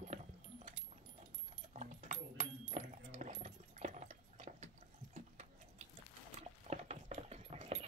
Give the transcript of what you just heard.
Pulled in and back out.